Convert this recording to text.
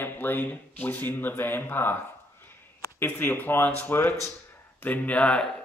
Amp lead within the van park. If the appliance works, then